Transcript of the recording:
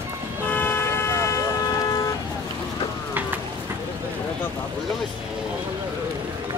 Buyurunuz.